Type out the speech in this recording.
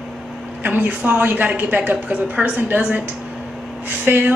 And when you fall, you got to get back up, because a person doesn't fail.